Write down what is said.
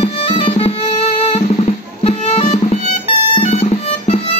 (no speech)